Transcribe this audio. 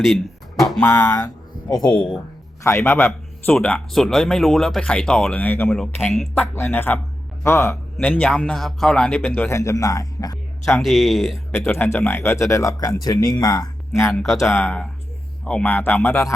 ลินปรับมาโอ้โห ไขมาแบบสุดอะสุดแล้วไม่รู้แล้วไปไขต่อเลยไงก็ไม่รู้แข็งตักเลยนะครับ ก็เน้นย้ำนะครับ เข้าร้านที่เป็นตัวแทนจำหน่ายนะช่างที่เป็นตัวแทนจำหน่ายก็จะได้รับการ training มางานก็จะ ออกมาตามมาตรฐาน